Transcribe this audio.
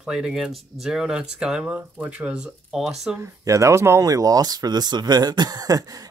Played against Zero Nuts Kaima, which was awesome. Yeah, that was my only loss for this event.